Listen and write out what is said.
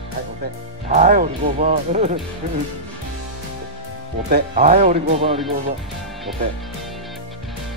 はい、お手。はい、お利口さん。お手。はい、お利口さん、お利口さん。お手。